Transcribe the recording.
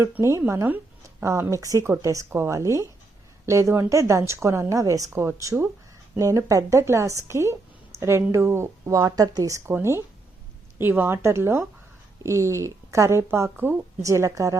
బీట్రూట్ని మనం మిక్సీ కొట్టేసుకోవాలి, లేదు అంటే దంచుకొనన్నా వేసుకోవచ్చు. నేను పెద్ద గ్లాస్కి 2 వాటర్ తీసుకొని ఈ వాటర్లో ఈ కరేపాకు, జీలకర్ర.